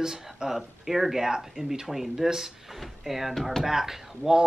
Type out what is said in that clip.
Of air gap in between this and our back wall.